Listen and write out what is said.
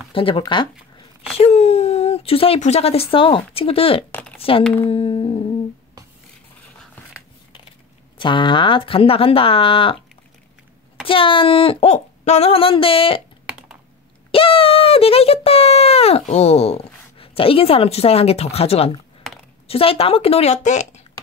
던져볼까요? 슝! 주사위 부자가 됐어, 친구들. 짠. 자, 간다, 간다. 짠! 어? 나는 하나인데. 야! 내가 이겼다! 오. 자, 이긴 사람 주사위 한 개 더 가져간. 주사위 따먹기 놀이 어때?